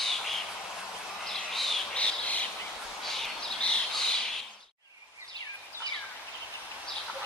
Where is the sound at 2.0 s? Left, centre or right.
Centre.